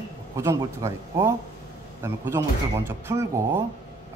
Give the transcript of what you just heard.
고정 볼트가 있고, 그 다음에 고정 볼트를 먼저 풀고.